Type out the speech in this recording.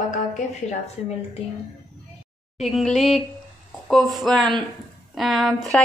पका के फिर आपसे मिलती हूँ। झिंगली को फ्राई।